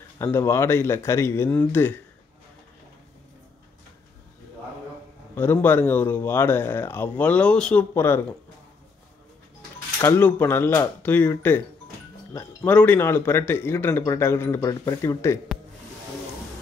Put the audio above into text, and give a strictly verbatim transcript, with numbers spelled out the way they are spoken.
அந்த வாடையில் கறி வெந்து வரும் பாருங்க ஒரு வாடை, அவ்வளவு சூப்பராக இருக்கும். கல்லுப்பை நல்லா தூவி விட்டு மறுபடியும் நாலு பிரட்டு, இங்கிட்டு ரெண்டு பிரட்டு அங்கிட்டு ரெண்டு பிரட்டு பிரட்டி விட்டு.